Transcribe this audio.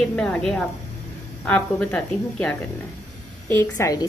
फिर मैं आगे आपको बताती हूँ क्या करना है। एक साइड।